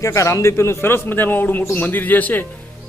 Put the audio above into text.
કે રામદેવ પીરનું સરસ મજાનું આવડું મોટું મંદિર જે છે.